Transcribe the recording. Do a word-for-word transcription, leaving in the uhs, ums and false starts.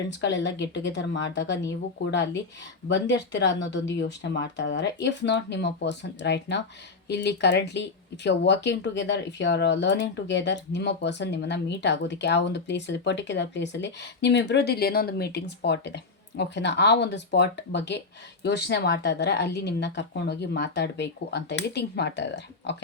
ಫ್ರೆಂಡ್ಸ್ಗಳೆಲ್ಲ get together ಮಾಡಿದಾಗ ನೀವು ಕೂಡ ಅಲ್ಲಿ ಬಂದಿರ್ತೀರ ಅನ್ನೋದೊಂದು ಯೋಚನೆ ಮಾಡ್ತಾ ಇದ್ದಾರೆ. If not, ನಿಮ್ಮ ಪರ್ಸನ್ ರೈಟ್ now ಇಲ್ಲಿ currently, if you are working together, if you are learning together, ನಿಮ್ಮ ಪರ್ಸನ್ ನಿಮ್ಮನ್ನು ಮೀಟ್ ಆಗೋದಕ್ಕೆ ಆ ಒಂದು ಪ್ಲೇಸಲ್ಲಿ, ಪರ್ಟಿಕ್ಯುಲರ್ ಪ್ಲೇಸಲ್ಲಿ ನಿಮ್ಮಿಬ್ಬರದ್ದು ಇಲ್ಲಿ ಏನೋ ಒಂದು ಮೀಟಿಂಗ್ ಸ್ಪಾಟ್ ಇದೆ, ಓಕೆನಾ? ಆ ಒಂದು ಸ್ಪಾಟ್ ಬಗ್ಗೆ ಯೋಚನೆ ಮಾಡ್ತಾ ಇದ್ದಾರೆ. ಅಲ್ಲಿ ನಿಮ್ಮನ್ನ ಕರ್ಕೊಂಡೋಗಿ ಮಾತಾಡಬೇಕು ಅಂತ ಇಲ್ಲಿ ಥಿಂಕ್ ಮಾಡ್ತಾ ಇದ್ದಾರೆ, ಓಕೆ.